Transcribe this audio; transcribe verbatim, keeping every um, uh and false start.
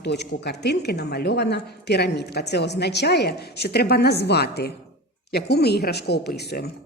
Точку картинки намальована пірамідка. Це означає, що треба назвати, яку ми іграшку описуємо.